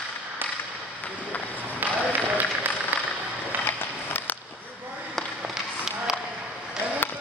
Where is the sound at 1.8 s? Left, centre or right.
Right.